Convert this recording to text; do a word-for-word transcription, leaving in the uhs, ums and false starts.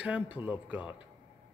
Temple of God.